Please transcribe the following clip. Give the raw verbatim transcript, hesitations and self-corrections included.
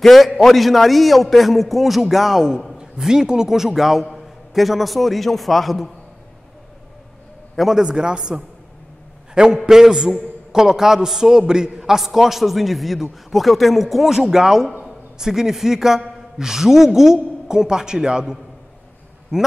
Que originaria o termo conjugal, vínculo conjugal, que já na sua origem é um fardo, é uma desgraça, é um peso colocado sobre as costas do indivíduo, porque o termo conjugal significa jugo compartilhado.